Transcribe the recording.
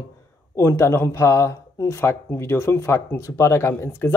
Und dann noch ein Faktenvideo, 5 Fakten zu Buttergum insgesamt.